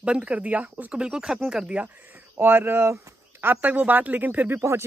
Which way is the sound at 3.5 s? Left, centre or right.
Right.